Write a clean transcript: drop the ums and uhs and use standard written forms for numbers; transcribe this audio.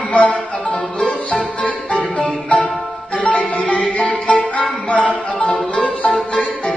Ama, a todo se determina. El que quiere, el que ama, a todo se determina.